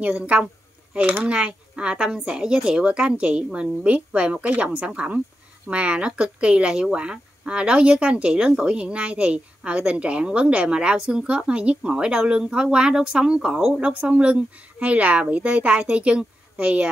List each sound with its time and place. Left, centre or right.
0.3 s speech: centre